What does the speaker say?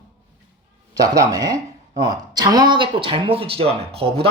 자, 그 다음에 장황하게 또 잘못을 지적하면 거부당.